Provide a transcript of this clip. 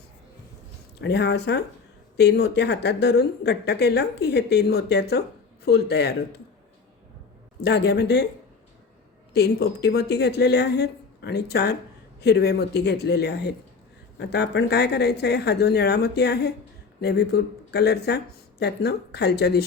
आणि हा असा 3 मोती हातात धरून घट्ट केलं की हे 3 मोत्याचं फूल तयार होतं. धाग्यामध्ये 3 पोपटी मोती घेतलेले आहेत आणि 4 हिरवे मोती घेतलेले आहेत. आता आपण काय करायचं आहे, हा जो निळा मोती आहे नेव्ही ब्लू कलरचा, त्यातनं खालच्या दिशेने.